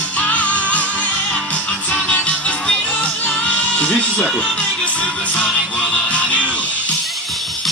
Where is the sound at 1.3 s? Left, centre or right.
Centre.